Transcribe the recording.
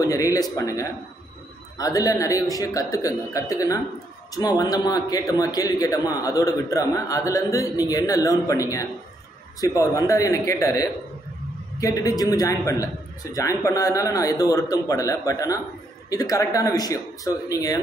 கொஞ்சம் ரியலைஸ் பண்ணுங்கள். அதில் நிறைய விஷயம் கற்றுக்கங்க. கற்றுக்குன்னா சும்மா வந்தோமா கேட்டோமா கேள்வி கேட்டோமா அதோடு விட்டுறாமல் அதுலேருந்து நீங்கள் என்ன லேர்ன் பண்ணீங்க. ஸோ இப்போ அவர் வந்தார், என்னை கேட்டார், கேட்டுட்டு ஜிம்மு ஜாயின் பண்ணல. ஸோ ஜாயின் பண்ணாதனால நான் எந்த வருத்தமும் படலை. பட் ஆனால் இது கரெக்டான விஷயம். ஸோ நீங்கள்